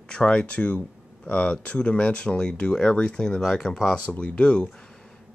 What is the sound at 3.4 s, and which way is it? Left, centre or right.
Speech, centre.